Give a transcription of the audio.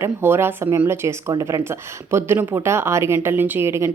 హోరా సమయంలో చేసుకోండి ఫ్రెండ్స్. పొద్దున పూట 6 గంటల నుంచి 7 గంటల.